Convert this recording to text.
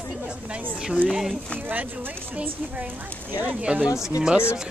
Three. Congratulations. Thank you very much. Are they musk?